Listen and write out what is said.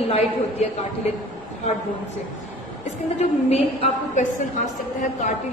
Light होती है cartilage hard bone से। इसके अंदर जो मेन आपको क्वेश्चन आ सकता है कार्टिलेज।